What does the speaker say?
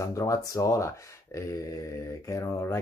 Sandro Mazzola, che erano